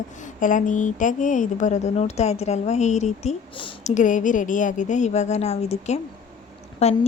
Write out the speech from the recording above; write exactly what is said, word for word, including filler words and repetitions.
ಎಲ್ಲ ನೀಟಾಗಿ ಇದು ಬರೋದು. ನೋಡ್ತಾ ಇದ್ದೀರಲ್ವ, ಈ ರೀತಿ ಗ್ರೇವಿ ರೆಡಿಯಾಗಿದೆ. ಇವಾಗ ನಾವು ಇದಕ್ಕೆ ಪನ್ನೀರ್.